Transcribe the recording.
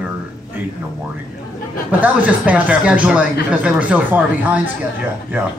Or 8 in the morning. But that was just bad scheduling because they were so far behind schedule. Yeah.